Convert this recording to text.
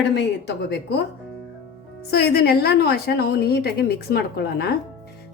ಕಡಿಮೆ ತಗೋಬೇಕು. ಸೊ ಇದನ್ನೆಲ್ಲನೂ ಅಷ್ಟೇ ನಾವು ನೀಟಾಗಿ ಮಿಕ್ಸ್ ಮಾಡ್ಕೊಳ್ಳೋಣ.